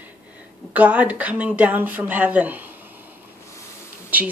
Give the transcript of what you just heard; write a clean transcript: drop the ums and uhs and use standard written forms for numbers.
God coming down from heaven.